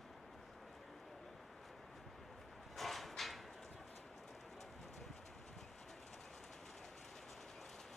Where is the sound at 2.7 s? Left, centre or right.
Centre.